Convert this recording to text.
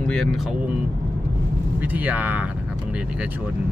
เรียนเขาวง วิทยานะครับโรงเรียนเอกชน